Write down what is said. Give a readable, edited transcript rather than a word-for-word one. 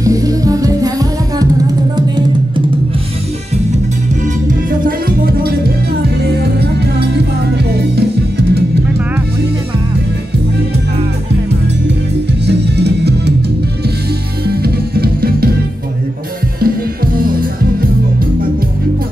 งานเพลงแถมให้แล้วกันนะครับในรอบนี้ จะใช้ลูกโบทองในผลงานเพลงรักจางที่บางปะกง ไม่มาวันนี้ไม่มาวันนี้ไม่มาไม่มา ปล่อยประวงเจ้าสาวเจ้าปะกง